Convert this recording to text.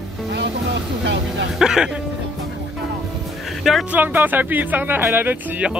还要撞到树才有避障。要撞到才避障，那还来得及哦。